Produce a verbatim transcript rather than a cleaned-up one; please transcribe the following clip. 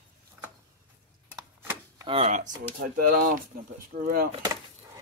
All right, so we'll take that off, dump that screw out.